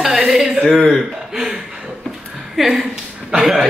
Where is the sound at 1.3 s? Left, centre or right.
Centre.